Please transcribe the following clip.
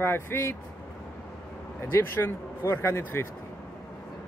Feet, Egyptian 450.